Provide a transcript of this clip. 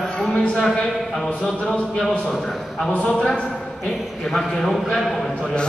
Un mensaje a vosotros y a vosotras. A vosotras, que más que nunca, como historiadores,